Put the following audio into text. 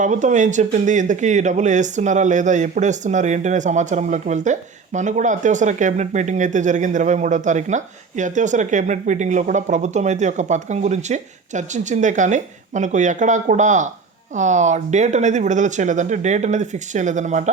ప్రభుత్వం ఏం చెప్పింది, ఇంతకీ ఈ డబ్బులు వేస్తున్నారా లేదా, ఎప్పుడు వేస్తున్నారు ఏంటనే సమాచారంలోకి వెళ్తే మనకు కూడా అత్యవసర కేబినెట్ మీటింగ్ అయితే జరిగింది 23వ తారీఖున. ఈ అత్యవసర కేబినెట్ మీటింగ్లో కూడా ప్రభుత్వం అయితే ఈ యొక్క పథకం గురించి చర్చించిందే కానీ మనకు ఎక్కడా కూడా డేట్ అనేది విడుదల చేయలేదు, అంటే డేట్ అనేది ఫిక్స్ చేయలేదన్నమాట.